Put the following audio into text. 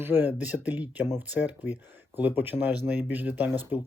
Вже десятиліттями в церкві, коли починаєш з нею більш детально спілкуватися.